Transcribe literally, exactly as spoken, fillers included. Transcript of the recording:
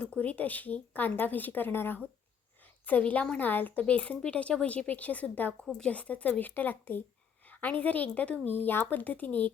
कुरकुरीत अशी कांदा भजी करणार आहोत. चवीला म्हणाल तर बेसन पिठाच्या भजीपेक्षा सुद्धा खूप जास्त चविष्ट लागते. आणि जर एकदा तुम्ही या पद्धतीने.